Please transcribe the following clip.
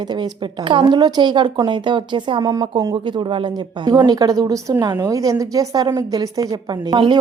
అయితే వేసి పెట్టారు. అందులో చేయి కడుక్కొని అయితే వచ్చేసి అమ్మమ్మ కొంగుకి తుడవాలని చెప్పారు. ఇదిగోండి ఇక్కడ తుడుస్తున్నాను. ఇది ఎందుకు చేస్తారో మీకు తెలిస్తే చెప్పండి. మళ్ళీ.